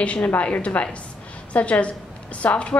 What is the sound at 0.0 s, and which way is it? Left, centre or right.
A woman's voice, left.